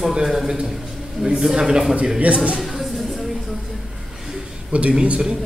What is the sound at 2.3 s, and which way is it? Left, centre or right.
Speech, right.